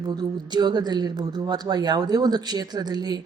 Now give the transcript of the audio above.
ಉದ್ಯೋಗದಲ್ಲಿರ್ಬೋದು ಅಥವಾ ಯಾವುದೇ ಒಂದು ಕ್ಷೇತ್ರದಲ್ಲಿ.